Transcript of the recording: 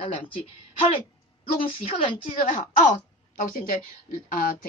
两支，后来弄死个两支之后，哦，到现在啊。